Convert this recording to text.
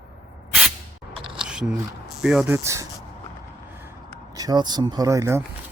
Şimdi bir adet kağıt zımparayla.